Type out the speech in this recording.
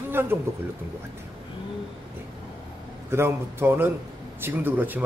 3년 정도 걸렸던 것 같아요. 네. 그 다음부터는 지금도 그렇지만.